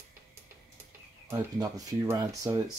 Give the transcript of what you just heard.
Opened up a few rads, so it's